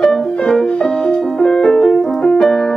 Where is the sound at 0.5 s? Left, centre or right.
Centre.